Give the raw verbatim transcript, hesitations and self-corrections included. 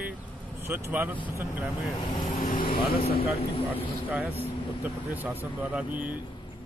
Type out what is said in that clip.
स्वच्छ भारत मिशन ग्रामीण भारत सरकार की प्राथमिकता है। उत्तर प्रदेश शासन द्वारा भी।